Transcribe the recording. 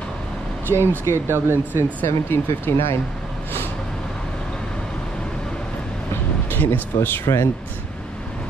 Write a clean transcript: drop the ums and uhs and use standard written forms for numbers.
James Gate, Dublin since 1759. Guinness for strength.